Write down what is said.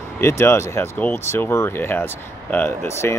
It does. It has gold, silver, it has the sand.